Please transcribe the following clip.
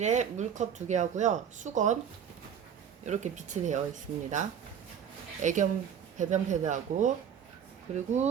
물컵 2개 하고요. 수건 이렇게 비치되어 있습니다. 애견 배변 패드하고 그리고.